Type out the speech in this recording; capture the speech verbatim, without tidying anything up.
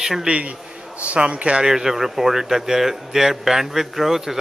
Recently, some carriers have reported that their, their bandwidth growth is